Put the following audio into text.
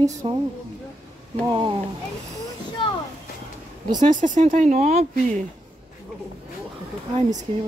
Som. Nossa. 269. Ai, Miss.